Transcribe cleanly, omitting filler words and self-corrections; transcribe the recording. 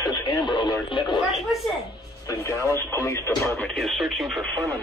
Amber Alert Network. Listen. The Dallas Police Department is searching for Furman.